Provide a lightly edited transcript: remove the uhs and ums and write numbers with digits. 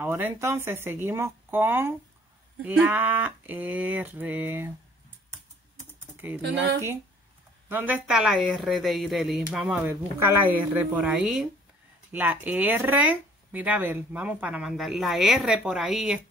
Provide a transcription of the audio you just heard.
Ahora entonces seguimos con la R. Que aquí. ¿Dónde está la R de Irelys? Vamos a ver, busca la R por ahí. La R, mira a ver, vamos para mandar. La R por ahí.